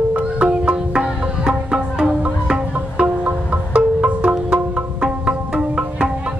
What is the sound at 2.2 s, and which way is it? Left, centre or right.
Music, right.